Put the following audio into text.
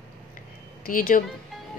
तो ये जो